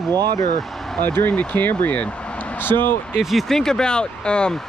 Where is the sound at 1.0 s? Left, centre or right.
Left.